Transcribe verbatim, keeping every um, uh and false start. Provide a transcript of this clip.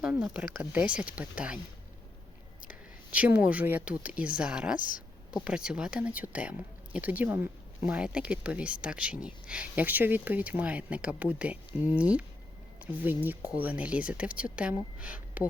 Наприклад, десять питань. Чи можу я тут і зараз попрацювати на цю тему? І тоді вам маятник відповість так чи ні. Якщо відповідь маятника буде ні, ви ніколи не лізете в цю тему, поки